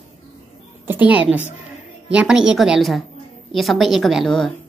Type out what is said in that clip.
त्यस्तै यहाँ हेर्नुहोस्, यहाँ पनि ए को भ्यालु छ, यो सबै ए को भ्यालु हो।